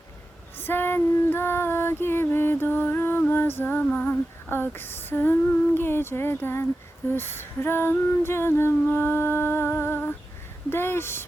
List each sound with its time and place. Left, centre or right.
0.5 s female singing: left